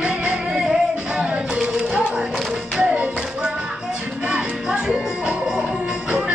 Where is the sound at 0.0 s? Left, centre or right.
Right.